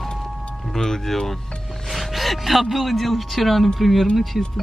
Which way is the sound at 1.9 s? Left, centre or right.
Centre.